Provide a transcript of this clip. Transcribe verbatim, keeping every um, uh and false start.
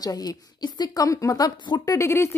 चाहिए। इससे कम मतलब चालीस डिग्री।